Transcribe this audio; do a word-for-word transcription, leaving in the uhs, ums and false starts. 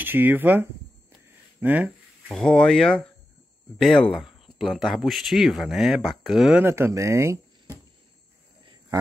Né? Roya Bela, planta arbustiva, né? Bacana também.